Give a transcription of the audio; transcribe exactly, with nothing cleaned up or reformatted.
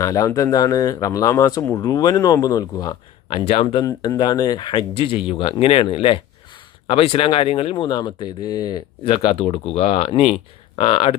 നാലാമത്തെ എന്താണ്? റമളാൻ മാസം മുഴുവനും നോമ്പ് നോൽക്കുക. അഞ്ചാമത്തെ എന്താണ്? ഹജ്ജ് ചെയ്യുക. ഇങ്ങനെയാണ് അല്ലേ? അപ്പോൾ ഇസ്ലാം കാര്യങ്ങളിൽ മൂന്നാമത്തേത് സക്കാത്ത് കൊടുക്കുക. ഇനി അടുത്ത.